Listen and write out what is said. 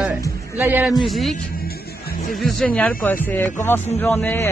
Là, il y a la musique. C'est juste génial, quoi. C'est commence une journée.